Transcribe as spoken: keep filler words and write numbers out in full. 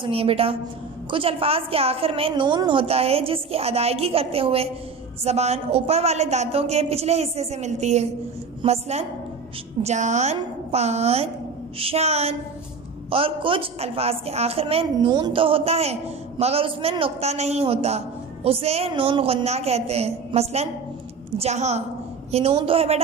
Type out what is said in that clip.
सुनिए बेटा, कुछ अल्फाज के आखिर में नून होता है जिसकी अदायगी करते हुए ज़बान ऊपर वाले दांतों के पिछले हिस्से से मिलती है। मसलन जान, पान, शान। और कुछ अल्फाज के आखिर में नून तो होता है मगर उसमें नुक्ता नहीं होता, उसे नून गुन्ना कहते हैं। मसलन जहाँ, ये नून तो है बेटा।